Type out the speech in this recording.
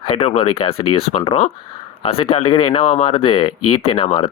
Hydrochloric acid use பண்ணுறோம். Acetaldehyde என்னவா மாறுது? ஈத்தேனாக மாறுது.